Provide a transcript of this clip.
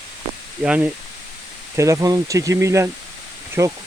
Yani telefonun çekimiyle çok.